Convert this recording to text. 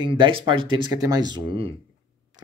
Tem 10 par de tênis, quer ter mais um.